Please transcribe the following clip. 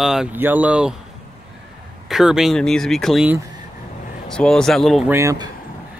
Yellow curbing that needs to be clean, as well as that little ramp.